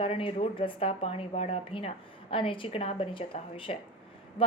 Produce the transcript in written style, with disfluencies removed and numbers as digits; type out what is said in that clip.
કારણે રોડ રસ્તા પાણીવાળા, ભીના અને ચીકણા બની જતા હોય છે.